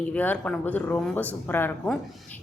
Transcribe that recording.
நீங்கள் வியர் பண்ணும்போது ரொம்ப சூப்பராக இருக்கும்.